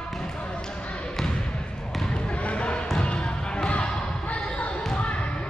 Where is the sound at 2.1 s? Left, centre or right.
Left.